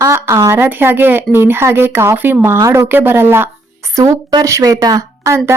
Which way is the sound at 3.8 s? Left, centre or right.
Right.